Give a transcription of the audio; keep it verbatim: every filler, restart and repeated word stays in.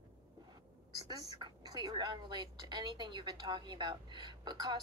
So this is completely unrelated to anything you've been talking about, but